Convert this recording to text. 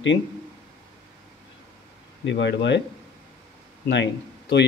Divide by 9। तो।